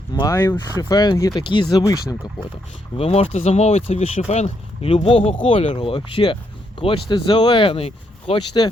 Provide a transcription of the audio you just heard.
Маємо шифенги такі з обичним капотом. Ви можете замовити собі шифенг любого кольору. Вообще. Хочете зелений, хочете.